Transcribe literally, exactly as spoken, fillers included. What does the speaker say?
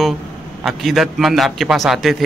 अकीदतमंद आपके पास आते थे।